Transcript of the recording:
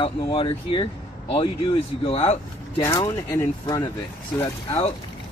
Out in the water here, all you do is you go out, down, and in front of it. So that's out,